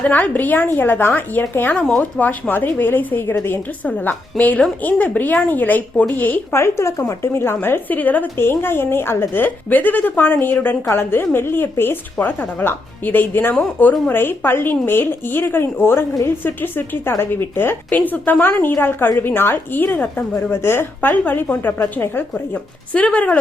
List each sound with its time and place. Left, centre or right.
0.0 s speech: left
3.8 s speech: left
6.5 s speech: left
22.9 s speech: left